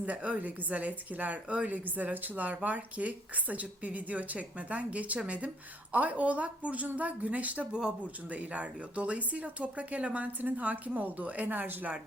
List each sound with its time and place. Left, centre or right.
0.0 s speech: right
7.7 s speech: centre
8.3 s speech: right